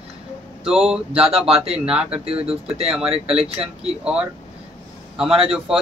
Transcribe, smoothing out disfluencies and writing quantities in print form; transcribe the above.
तो ज़्यादा बातें ना करते हुए दोस्तों हमारे कलेक्शन की, और हमारा जो फर्स्ट।